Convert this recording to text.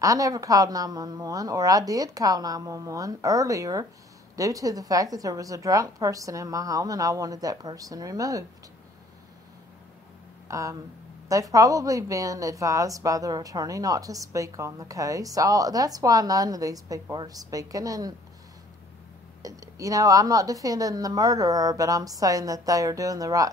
I never called 911, or I did call 911 earlier due to the fact that there was a drunk person in my home and I wanted that person removed. They've probably been advised by their attorney not to speak on the case. That's why none of these people are speaking. And, you know, I'm not defending the murderer, but I'm saying that they are doing the right